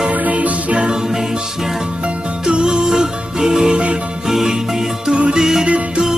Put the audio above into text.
Indonesia. Tuh.